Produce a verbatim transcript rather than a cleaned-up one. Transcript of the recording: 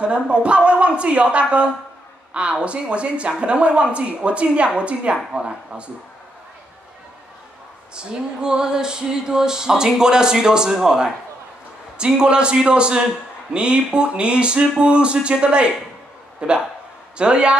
可能我怕我会忘记哦，大哥。啊，我先我先讲，可能会忘记，我尽量我尽量。好，来，老师。经过了许多事，好，经过了许多事，后来，经过了许多事，你不，你是不是觉得累？对不对？这样。